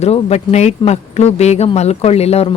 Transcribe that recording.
But night ಮಕ್ಕಳು ಬೇಗ ಮಲ್ಕೊಳ್ಳಿಲ್ಲ. ಅವ್ರ.